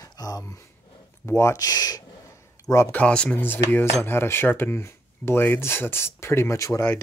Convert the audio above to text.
Watch Rob Cosman's videos on how to sharpen blades. That's pretty much what I